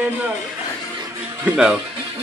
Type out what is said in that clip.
No.